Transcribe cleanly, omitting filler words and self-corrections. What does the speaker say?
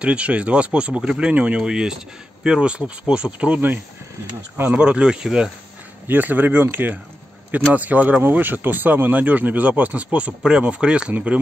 36. Два способа крепления у него есть. Первый способ трудный, а наоборот легкий, да. Если в ребенке 15 килограмм и выше, то самый надежный и безопасный способ прямо в кресле, напрямую.